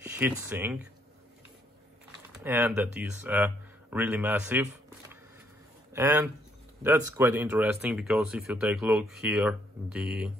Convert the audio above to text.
heatsink, and that is really massive. And that's quite interesting because if you take a look here, the